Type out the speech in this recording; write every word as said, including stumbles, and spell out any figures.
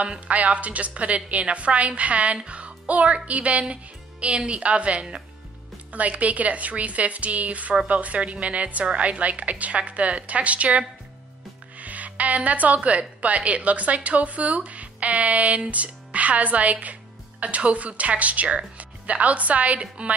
Um, I often just put it in a frying pan or even in the oven, like bake it at three fifty for about thirty minutes, or I'd like, I check the texture, and that's all good. But it looks like tofu and has like a tofu texture. The outside might